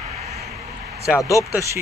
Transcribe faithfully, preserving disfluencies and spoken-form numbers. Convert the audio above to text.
Se adoptă și